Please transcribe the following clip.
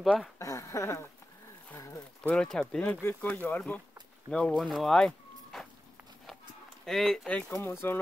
Pa. Puro chapín. El coyolbo. No, vos no hay. Ey, ey, ¿cómo son?